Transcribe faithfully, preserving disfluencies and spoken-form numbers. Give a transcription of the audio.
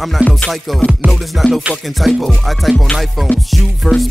I'm not no psycho. No, there's not no fucking typo. I type on iPhones. You versus.